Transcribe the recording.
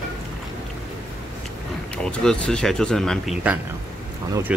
哦，这个吃起来就是蛮平淡的。好，那我觉得。